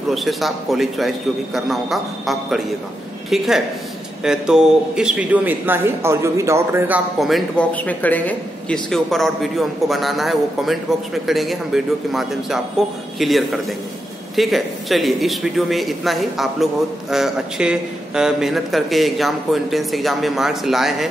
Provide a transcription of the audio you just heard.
Process आप college choice जो भी करना होगा आप करिएगा, ठीक है। तो इस वीडियो में इतना ही, और जो भी डाउट रहेगा आप कमेंट बॉक्स में करेंगे कि इसके ऊपर और वीडियो हमको बनाना है, वो कमेंट बॉक्स में करेंगे, हम वीडियो के माध्यम से आपको क्लियर कर देंगे, ठीक है। चलिए इस वीडियो में इतना ही। आप लोग बहुत अच्छे मेहनत करके एग्जाम को, एंट्रेंस एग्जाम में मार्क्स लाए हैं।